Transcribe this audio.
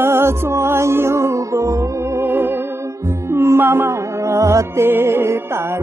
怎样无？妈妈在等。